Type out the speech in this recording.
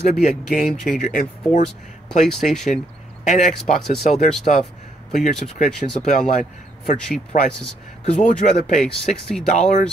Going to be a game changer and force PlayStation and Xbox to sell their stuff for your subscriptions to play online for cheap prices. Because what would you rather pay? $60?